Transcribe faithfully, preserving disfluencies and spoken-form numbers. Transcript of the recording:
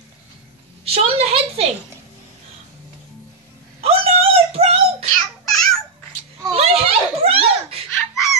Show him the head thing. Oh no, it broke! My head broke!